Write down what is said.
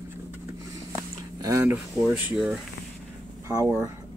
And of course your power.